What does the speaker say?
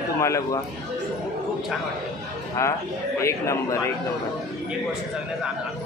तुम्हाला बुवा? खूप खूप छान वाटतं. हा, एक नंबर, एक नंबर. एक वर्ष जगण्याचा अनुभव.